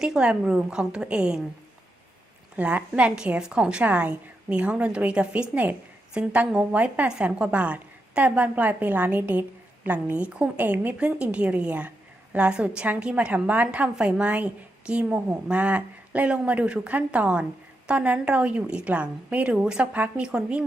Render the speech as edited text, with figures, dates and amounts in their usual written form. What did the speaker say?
Glam Room ของตัวเอง และ Man Cave ของชาย มีห้องดนตรีกับฟิตเนส ซึ่งตั้งงบไว้ 800,000 กว่าบาท แต่บานปลายไปล้านนิดๆ หลังนี้คุมเองไม่พึ่ง interior ล่าสุดช่างที่มาทำบ้านทำไฟไหม้ กี้โมโหมาก เลยลงมาดูทุกขั้นตอน ตอนนั้นเราอยู่อีกหลัง ไม่รู้สักพักมีคนวิ่ง